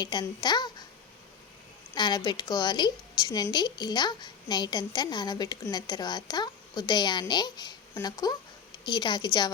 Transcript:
Night అంతా నానబెట్టుకోవాలి. చూడండి, ఇలా నైట్ అంతా నానబెట్టుకున్న తర్వాత ఉదయాన్నే మనకు ఈ రాగి జావ.